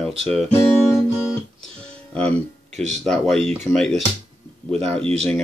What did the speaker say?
To because that way you can make this without using